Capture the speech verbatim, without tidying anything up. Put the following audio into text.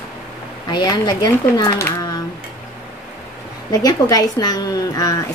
Ayan, lagyan ko ng, uh, lagyan ko guys ng uh,